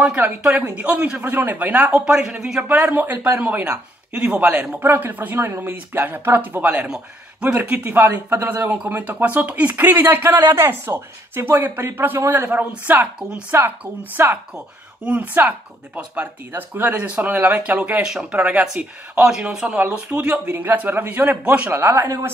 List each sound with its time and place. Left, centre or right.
0.6 s speech: right
1.2 s speech: right
2.0 s speech: centre
2.9 s speech: right
4.7 s speech: right
12.4 s speech: right
13.5 s speech: right
14.1 s speech: right
21.7 s speech: right